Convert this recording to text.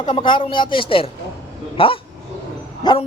Ka makaharong ni Ate Esther? Ha? Nganong?